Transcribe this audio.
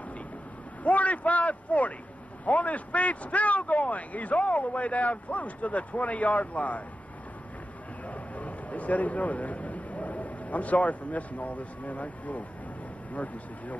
45, 40. On his feet, still going. He's all the way down close to the 20-yard line. They said he's over there. I'm sorry for missing all this, man. I had a little emergency deal.